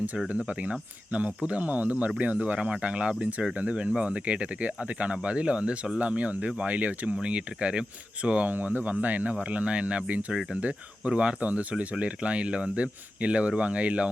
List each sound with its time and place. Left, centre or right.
0.3 s speech: right
8.4 s speech: right